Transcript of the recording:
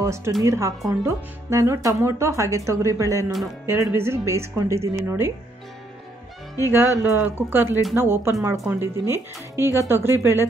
ಅಷ್ಟು ನೀರು ಹಾಕ್ಕೊಂಡು ನಾನು ಟೊಮೊಟೊ ಹಾಗೆ ತೊಗರಿಬೇಳೆಯನ್ನು 2 ವಿಸಿಲ್ ಬೇಯಿಸ್ಕೊಂಡಿದ್ದೀನಿ ನೋಡಿ. ಈಗ ಕುಕ್ಕರ್ ಲಿಡ್ನ ಓಪನ್ ಮಾಡ್ಕೊಂಡಿದ್ದೀನಿ. ಈಗ ತೊಗರಿಬೇಳೆ.